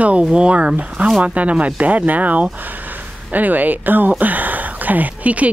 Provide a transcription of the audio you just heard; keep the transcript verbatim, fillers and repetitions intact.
So warm. I want that on my bed now. Anyway, oh, okay. He could